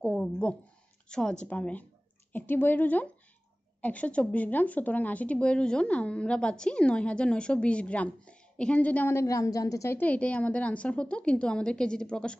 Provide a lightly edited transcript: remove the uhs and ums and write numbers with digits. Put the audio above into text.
করব সহজভাবে। একটি বইয়ের ওজন 124 গ্রাম, সুতরাং 80টি বইয়ের ওজন আমরা পাচ্ছি 9920 গ্রাম। এখানে যদি আমাদের গ্রাম জানতে চাইতো এটাই আমাদের আনসার হতো, কিন্তু আমাদের কেজিতে প্রকাশ।